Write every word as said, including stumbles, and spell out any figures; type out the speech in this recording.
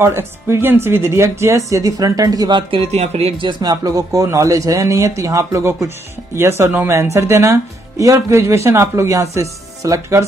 और experience with React J S. यदि front end की बात करें तो यहाँ पर रिएक्ट जेएस में आप लोगों को नॉलेज है या नहीं है, तो यहाँ आप लोगों को कुछ येस और नो में आंसर देना है। Year of graduation आप लोग यहाँ से सेलेक्ट कर।